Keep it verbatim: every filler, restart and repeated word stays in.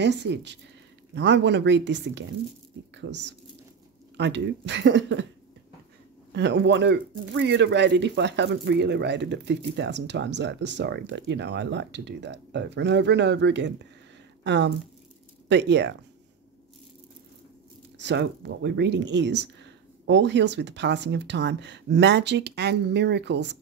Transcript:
Message. Now I want to read this again because I do. I want to reiterate it if I haven't reiterated it fifty thousand times over. Sorry, but you know, I like to do that over and over and over again. Um, but yeah. So what we're reading is All Heals with the Passing of Time, Magic and Miracles.